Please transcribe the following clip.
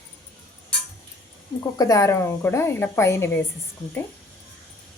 ఇంకొక దారం కూడా ఇలా పైన వేసేసుకుంటే.